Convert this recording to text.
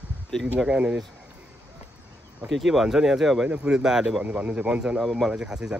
देखिन्छ क्या यहाँनिर। के के भन्छन् यहाँ चाहिँ अब होइन, पुरोहित बाबाहरूले भन्नु चाहिँ भन्छन्, अब मलाई चाहिँ खासै।